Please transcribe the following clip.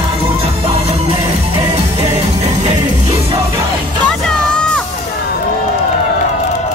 (no speech)